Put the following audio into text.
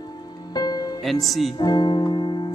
And C.